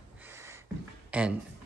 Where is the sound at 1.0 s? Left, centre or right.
Centre.